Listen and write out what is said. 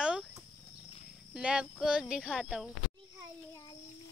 मैं आपको दिखाता हूँ।